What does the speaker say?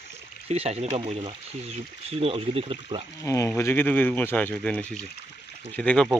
ꯁꯤꯒꯤ ꯁꯥꯏꯖꯁꯤꯅ ꯀꯔꯝꯕ ꯑꯣꯏꯗꯣꯏꯅꯣ? ꯁꯤꯁꯤꯅ ꯍꯧꯖꯤꯛꯀꯤꯗꯤ ꯈꯔ ꯄꯤꯛꯄ꯭ꯔꯥ? ꯍꯧꯖꯤꯛꯀꯤꯗꯨꯒꯤ ꯑꯗꯨꯒꯨꯝꯕ ꯁꯥꯏꯖ ꯑꯣꯏꯗꯣꯏꯅꯦ ꯁꯤꯁꯦ꯫ ꯁꯤꯗꯩ ꯈꯔ꯫